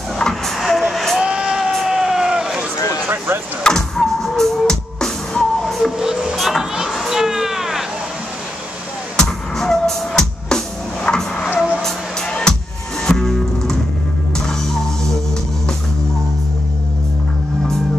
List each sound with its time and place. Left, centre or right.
0.2 s a sound: centre
0.9 s vehicle: centre
1.2 s vehicle: right
1.7 s vehicle: centre
3.6 s music: centre
5.9 s music: centre
6.3 s music: centre
6.6 s a sound: centre
9.1 s music: centre
11.1 s a sound: centre
11.8 s music: centre